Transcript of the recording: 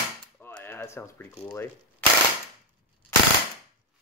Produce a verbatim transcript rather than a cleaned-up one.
Oh yeah, that sounds pretty cool, eh?